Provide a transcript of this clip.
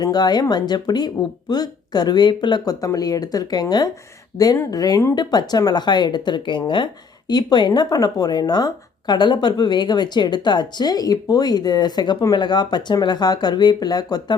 பெருங்காயம், மஞ்சப்பொடி, உப்பு, கருவேப்பிலை, கொத்தமல்லி எடுத்திருக்கேங்க. தென் 2 பச்சை மிளகாய் எடுத்திருக்கேங்க. இப்போ என்ன பண்ண போகிறேன்னா, கடலைப்பருப்பு வேக வச்சு எடுத்தாச்சு. இப்போது இது சிகப்பு மிளகாய், பச்சை மிளகாய், கருவேப்பிலை,